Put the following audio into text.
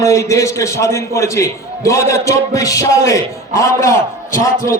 এই দেশকে স্বাধীন করেছি। 2024 সালে আমরা ছাত্র।